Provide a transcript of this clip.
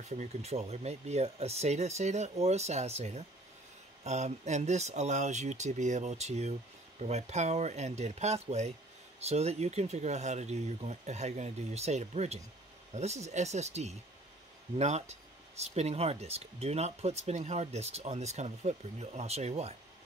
From your controller. It may be a SATA SATA or a SAS SATA. And this allows you to be able to provide power and data pathway so that you can figure out how to do how you're going to do your SATA bridging. Now this is SSD, not spinning hard disk. Do not put spinning hard disks on this kind of a footprint, and I'll show you why.